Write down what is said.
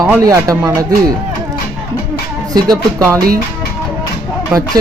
காளி ஆட்டமானது சிகப்பு காளி, பச்சை.